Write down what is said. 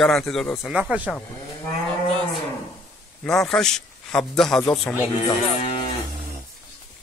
Гарантия дода. Нархаш чанд пул? Нархаш 17 000 сомон будааст.